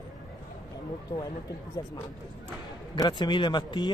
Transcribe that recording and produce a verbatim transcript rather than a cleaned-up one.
È molto, è molto entusiasmante. Grazie mille, Mattia.